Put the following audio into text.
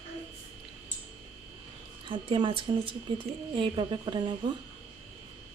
হাত দিয়ে মাঝখানে চিপে দিয়ে এইভাবে করে নেব।